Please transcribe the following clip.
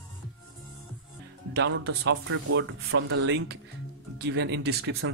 Download the software code from the link given in description